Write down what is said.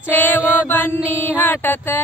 छे वो बन्नी हटत।